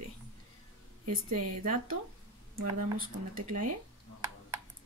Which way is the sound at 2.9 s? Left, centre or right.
Right.